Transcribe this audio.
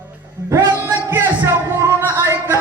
बोल केशव गुरुन ऐका.